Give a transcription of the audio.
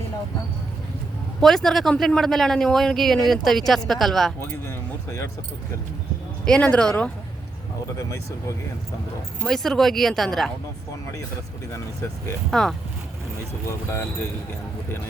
ಪೊಲೀಸ್ನವ್ರಿಗೆ complaint ಮಾಡಿದ್ಮೇಲೆ ಅಣ್ಣ ನೀವು ಹೋಗಿ ಏನು ಅಂತ ವಿಚಾರಿಸ್ಬೇಕಲ್ವಾ? ಹೋಗಿದ್ವಿ, ಮೂರು ಸಲ, ಎರಡು ಸಲ ಕೇಳಿ. ಏನಂದ್ರು ಅವರು? ಅವರದೇ ಮೈಸೂರಿಗೆ ಹೋಗಿ ಅಂತಂದ್ರು. ಮೈಸೂರಿಗೆ ಹೋಗಿ ಅಂತಂದ್ರ? ಅವನು ಫೋನ್ ಮಾಡಿ ಎದುರಿಸ್ಬಿಟ್ಟಿದ್ದಾನೆ ಮಿಸ್ಸಸ್ಗೆ. ಮೈಸೂರಿಗೆ ಹೋಗ್ಬಿಡ, ಅಲ್ಲಿಗೆ ಇಲ್ಲಿಗೆ ಅಂದ್ಬಿಟ್ಟು ಏನೋ.